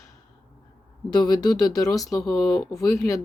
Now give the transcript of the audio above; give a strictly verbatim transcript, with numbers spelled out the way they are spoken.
Доведу до дорослого вигляду.